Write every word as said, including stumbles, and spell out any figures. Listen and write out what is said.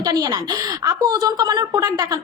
নিয়ে নেন। আপু, ওজন কমানোর প্রোডাক্ট দেখান।